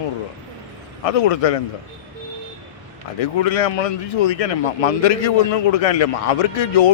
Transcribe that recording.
100 രൂപ അത് കൊടുത്താലെന്താ? അതിൽ കൂടുതൽ നമ്മളെന്ത് ചോദിക്കാനേ? മന്ത്രിക്ക് ഒന്നും കൊടുക്കാനില്ല. അവർക്ക്.